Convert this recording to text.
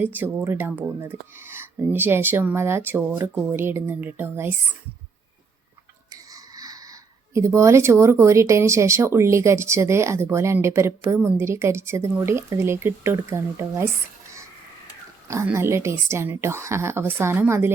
ചോറിടാൻ പോകുന്നത്. അതിന് ശേഷം ഉമ്മ ദാ ചോറ് കോരിയിടുന്നുണ്ട് കേട്ടോ ഗൈസ്. ഇതുപോലെ ചോറ് കോരിയിട്ടതിന് ശേഷം ഉള്ളി കരിച്ചത്, അതുപോലെ അണ്ടിപ്പരിപ്പ് മുന്തിരി കരിച്ചതും കൂടി അതിലേക്ക് ഇട്ട് കൊടുക്കുകയാണ് കേട്ടോ ഗൈസ്. നല്ല ടേസ്റ്റാണ് കേട്ടോ. അവസാനം അതിലേക്ക്.